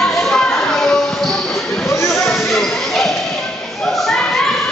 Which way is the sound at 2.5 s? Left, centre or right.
Centre.